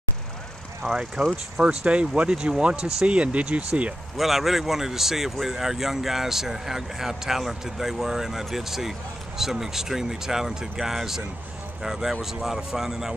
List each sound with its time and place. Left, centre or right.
0.8 s speech: centre
1.9 s speech: right
4.2 s speech: centre